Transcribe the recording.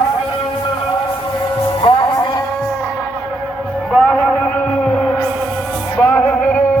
Waheguru, Waheguru.